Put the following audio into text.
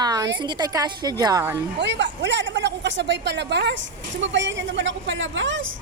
Hindi tayo kasya dyan. Hoy, ba, wala naman ako kasabay palabas. Sumabayan niya naman ako palabas.